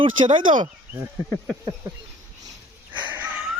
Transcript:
উঠছে তাই তো?